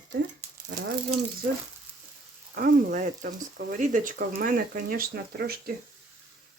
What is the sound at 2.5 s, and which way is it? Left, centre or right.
Speech, right.